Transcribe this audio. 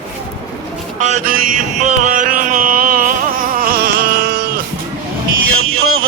அது இப்ப வருமோ, எப்ப?